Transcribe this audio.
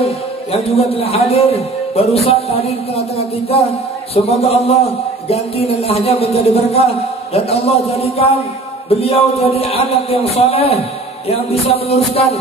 Yang juga telah hadir barusan tadi di tengah-tengah kita. Semoga Allah ganti lelahnya menjadi berkah dan Allah jadikan beliau jadi anak yang soleh yang bisa meneruskan.